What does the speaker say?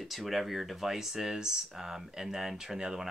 to whatever your device is, and then turn the other one